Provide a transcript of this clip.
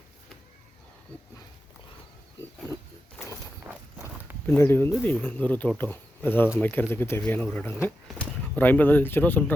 பின்னாடி வந்து நீங்கள் வந்து ஒரு தோட்டம் ஏதாவது அமைக்கிறதுக்கு தேவையான ஒரு இடங்க. ஒரு 50 லட்ச ரூபா சொல்கிறாங்க.